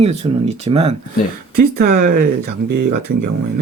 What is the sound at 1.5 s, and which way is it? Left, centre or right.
Speech, right.